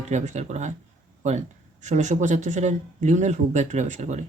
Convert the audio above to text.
আবিষ্কার করেন। 1675 সালে Lionel hook bacteria আবিষ্কার করে।